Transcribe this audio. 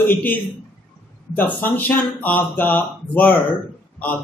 It is the function of the word, of